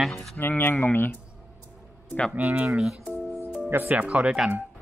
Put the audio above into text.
แง่งๆตรงนี้ กับแง่งๆนี้ ก็เสียบเข้าด้วยกัน